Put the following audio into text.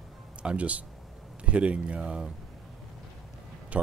I'm just hitting.